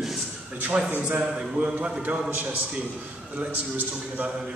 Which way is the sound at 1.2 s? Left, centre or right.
Right.